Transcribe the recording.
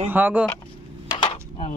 হগো।